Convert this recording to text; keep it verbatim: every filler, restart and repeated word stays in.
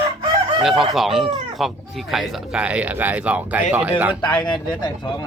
แล้วคอกสองคอกที่ไก่ไก่ไก่สองไก่ต่อ ไอ้หนึ่ง ไอ้ตัง มันตายไงเหลือแต่สอง